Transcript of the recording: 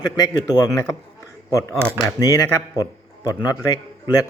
เล็กๆอยู่ตัวนะครับปลดออกแบบนี้นะครับปลดน็อตเล็กเลือก